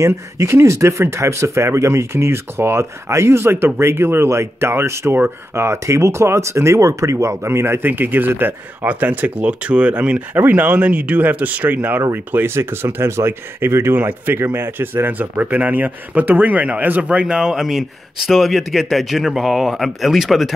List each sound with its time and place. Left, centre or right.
0.0 s speech: right
10.3 s speech: right
17.4 s speech: centre